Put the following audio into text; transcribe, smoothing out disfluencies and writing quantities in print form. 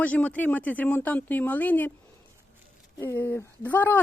Можемо отримати з ремонтантної малини два рази.